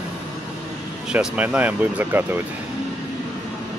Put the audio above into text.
Сейчас майнаем, будем закатывать.